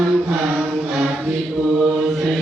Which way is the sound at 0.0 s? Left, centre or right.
Centre.